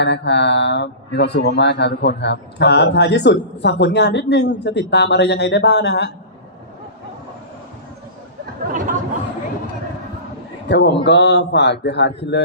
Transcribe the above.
นะครับ มีความสุขมากๆครับทุกคนครับ ครับท้ายที่สุดฝากผลงานนิดนึงจะติดตามอะไรยังไงได้บ้างนะฮะ ครับผมก็ฝาก The Heart Killer.